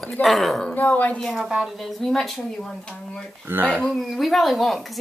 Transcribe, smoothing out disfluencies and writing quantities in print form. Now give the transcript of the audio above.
You guys have no idea how bad it is. We might show you one time. No. But we probably won't, because